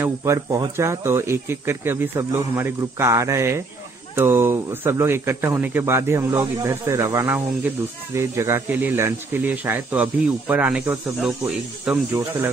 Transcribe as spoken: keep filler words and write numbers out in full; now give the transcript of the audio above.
ऊपर पहुंचा तो एक एक करके अभी सब लोग हमारे ग्रुप का आ रहे हैं। तो सब लोग इकट्ठा होने के बाद ही हम लोग इधर से रवाना होंगे दूसरे जगह के लिए, लंच के लिए शायद। तो अभी ऊपर आने के बाद सब लोगों को एकदम जोर से लगा।